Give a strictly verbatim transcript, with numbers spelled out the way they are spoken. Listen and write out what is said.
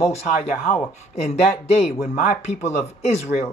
Most High Yahweh, in that day when my people of Israel.